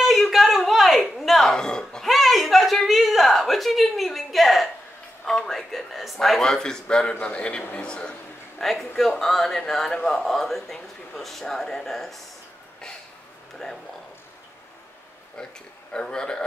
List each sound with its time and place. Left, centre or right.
0.0 s music: centre
2.0 s a sound: centre
8.6 s speech: centre
15.9 s a man's voice: centre